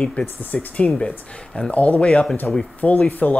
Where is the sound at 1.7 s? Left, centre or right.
Left.